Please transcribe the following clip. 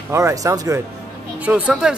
All right, sounds good. Okay, so sometimes